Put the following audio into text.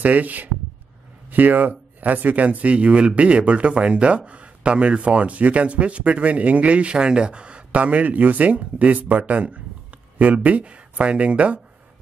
Here, as you can see, you will be able to find the Tamil fonts. You can switch between English and Tamil using this button. You will be finding the